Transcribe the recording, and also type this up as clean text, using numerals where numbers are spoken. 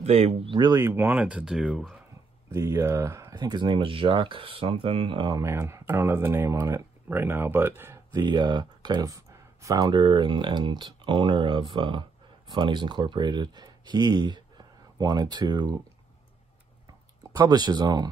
They really wanted to do the, I think his name was Jacques something. Oh man, I don't know the name on it right now, but the kind of founder and owner of Funnies Incorporated, he wanted to publish his own.